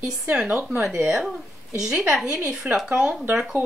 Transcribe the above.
Ici, un autre modèle. J'ai varié mes flocons d'un côté.